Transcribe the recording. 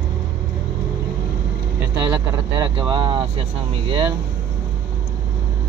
Esta es la carretera que va hacia San Miguel.